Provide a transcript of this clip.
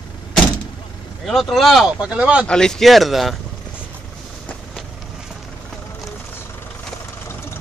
En el otro lado, para que levante. A la izquierda.